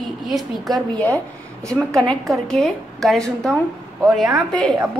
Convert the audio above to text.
ये स्पीकर भी है, इसे मैं कनेक्ट करके गाने सुनता हूँ। और यहाँ पे अब।